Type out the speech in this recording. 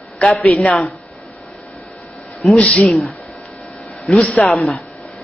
Kapena, Mujinga, Lusamba.